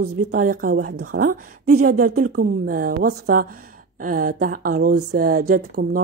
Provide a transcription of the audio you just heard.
بطريقة واحدة أخرى. déjà درت لكم وصفه تاع ارز جاتكم.